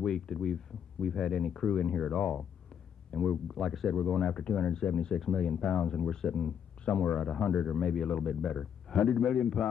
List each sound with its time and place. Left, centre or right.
0.1 s speech: centre
4.4 s speech: left
6.8 s speech: left
7.1 s speech: centre
7.3 s speech: centre